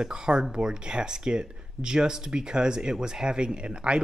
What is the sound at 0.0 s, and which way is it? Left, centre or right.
Speech, right.